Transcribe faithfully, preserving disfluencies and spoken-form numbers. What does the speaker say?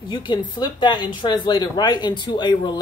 You can flip that and translate it right into a relationship.